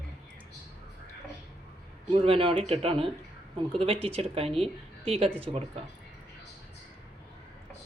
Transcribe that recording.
മുഴുവനോടെ ഇട്ടിട്ടാണ് നമുക്കിത് വറ്റിച്ചെടുക്കാൻ. തീ കത്തിച്ച് കൊടുക്കാം.